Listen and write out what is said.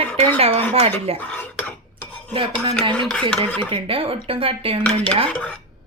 കട്ട ഉണ്ടാവാൻ പാടില്ല. ഇതപ്പം നന്നായി മിക്സ് ചെയ്തെടുത്തിട്ടുണ്ട്. ഒട്ടും കട്ടയൊന്നുമില്ല.